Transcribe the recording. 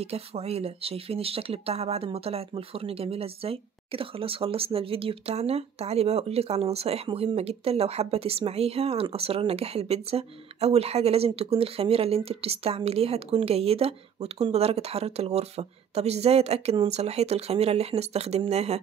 يكفوا عيلة. شايفين الشكل بتاعها بعد ما طلعت من الفرن جميلة إزاي؟ كده خلاص خلصنا الفيديو بتاعنا. تعالي بقى اقولك على نصائح مهمة جدا لو حابة تسمعيها عن أسرار نجاح البيتزا. أول حاجة لازم تكون الخميرة اللي انت بتستعمليها تكون جيدة وتكون بدرجة حرارة الغرفة. طب إزاي اتأكد من صلاحية الخميرة اللي إحنا استخدمناها؟